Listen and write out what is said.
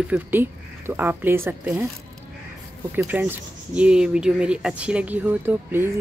50, तो आप ले सकते हैं। ओके फ्रेंड्स, ये वीडियो मेरी अच्छी लगी हो तो प्लीज़।